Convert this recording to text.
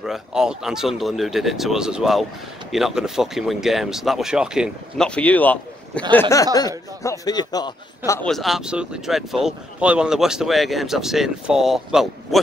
And Sunderland, who did it to us as well, you're not going to fucking win games. That was shocking. Not for you lot. Not for you lot. That was absolutely dreadful. Probably one of the worst away games I've seen for, well, worst.